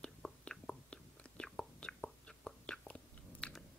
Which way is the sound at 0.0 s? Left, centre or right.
Centre.